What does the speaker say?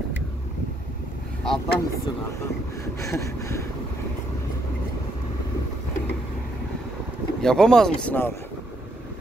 Adamsın adam. Yapamaz mısın abi?